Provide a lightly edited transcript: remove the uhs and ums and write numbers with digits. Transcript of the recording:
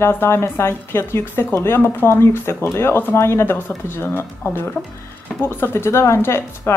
Biraz daha mesela fiyatı yüksek oluyor ama puanı yüksek oluyor. O zaman yine de o satıcını alıyorum. Bu satıcı da bence süper.